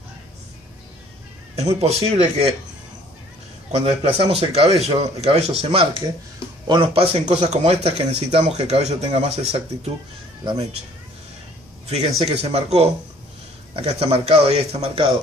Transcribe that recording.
Es muy posible que cuando desplazamos el cabello, el cabello se marque o nos pasen cosas como estas que necesitamos que el cabello tenga más exactitud la mecha. Fíjense que se marcó, acá está marcado, ahí está marcado.